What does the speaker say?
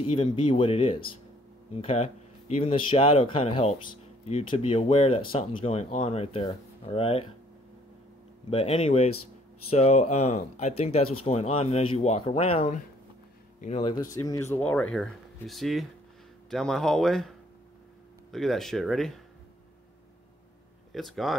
Even be what it is, okay? Even the shadow kind of helps you to be aware that something's going on right there, all right? But anyways, so I think that's what's going on. And as you walk around, you know, like let's even use the wall right here. You see down my hallway? Look at that shit. Ready? It's gone.